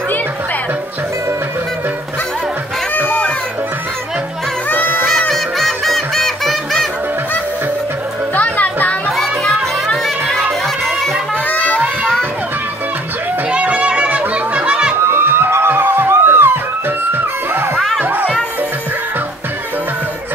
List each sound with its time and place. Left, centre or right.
3.0 s a sound: left
4.6 s music: left
5.3 s music: centre
8.4 s music: left
10.0 s crowd: centre
11.4 s music: left
13.5 s children playing: centre
15.0 s music: right
17.7 s music: centre
18.0 s children playing: right